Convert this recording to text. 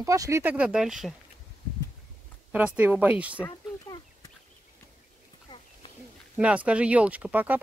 Пошли тогда дальше, раз ты его боишься. На, скажи, елочка, пока.